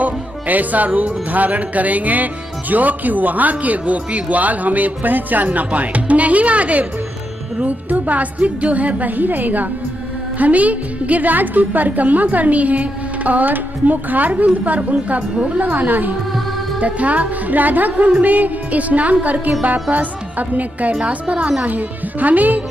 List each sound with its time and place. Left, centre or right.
0.0 s a woman's voice: right
21.6 s speech: right